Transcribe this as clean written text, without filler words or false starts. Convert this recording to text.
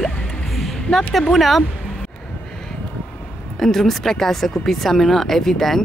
Noapte bună! În drum spre casă cu pizza în mână, evident.